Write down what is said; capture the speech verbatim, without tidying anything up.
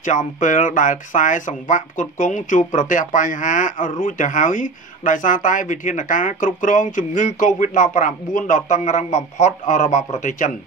ចំពេលដែលខ្សែសង្វាក់ផ្គត់ផ្គង់ជួបប្រទះបញ្ហារួចទៅហើយ ដោយសារតែវិធានការគ្រប់គ្រងជំងឺកូវីដដប់ប្រាំបួនដ៏តឹងរ៉ឹងបំផុតរបស់ប្រទេសចិន។